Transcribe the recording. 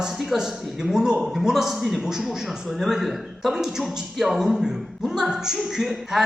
Asitik asiti, limonu, limon asidini boşu boşuna söylemediler. Tabii ki çok ciddiye alınmıyor. Bunlar çünkü her